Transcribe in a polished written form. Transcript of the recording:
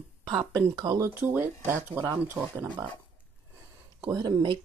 Popping color to it. That's what I'm talking about. Go ahead and make